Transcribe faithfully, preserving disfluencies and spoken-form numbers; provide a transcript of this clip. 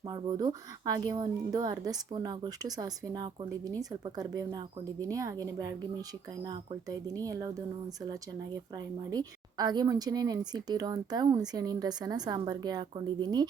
ಮಾಡ್ಬೋದು. ಹಾಗೆ ಒಂದು ಅರ್ಧ ಸ್ಪೂನ್ ಆಗೋಷ್ಟು ಸಾಸಿವೆನ ಹಾಕ್ಕೊಂಡಿದ್ದೀನಿ, ಸ್ವಲ್ಪ ಕರಿಬೇವನ್ನ ಹಾಕ್ಕೊಂಡಿದ್ದೀನಿ, ಹಾಗೆಯೇ ಬ್ಯಾಡಗಿ ಮೆಣಸಿನ್ಕಾಯಿನ ಹಾಕ್ಕೊಳ್ತಾ ಇದ್ದೀನಿ. ಎಲ್ಲದನ್ನು ಒಂದು ಸಲ ಚೆನ್ನಾಗಿ ಫ್ರೈ ಮಾಡಿ, ಹಾಗೆ ಮುಂಚೆನೇ ನೆನೆಸಿಟ್ಟಿರೋಂಥ ಹುಣಸೆಹಣ್ಣಿನ ರಸನ ಸಾಂಬಾರಿಗೆ ಹಾಕ್ಕೊಂಡಿದ್ದೀನಿ.